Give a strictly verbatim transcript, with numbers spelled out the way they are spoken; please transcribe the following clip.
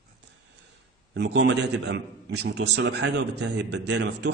المقاومة دي هتبقى مش متوصلة بحاجة، وبالتالي هيبقى الدايرة مفتوحة.